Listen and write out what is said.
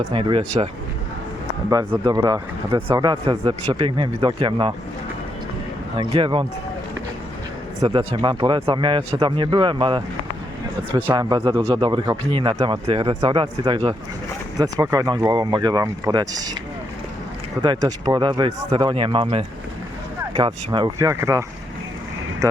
Znajduje się bardzo dobra restauracja z przepięknym widokiem na Giewont. Serdecznie Wam polecam. Ja jeszcze tam nie byłem, ale słyszałem bardzo dużo dobrych opinii na temat tej restauracji, także ze spokojną głową mogę Wam polecić. Tutaj też po lewej stronie mamy karczmę u Fiakra.